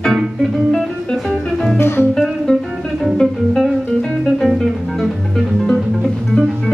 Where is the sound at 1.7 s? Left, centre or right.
Left.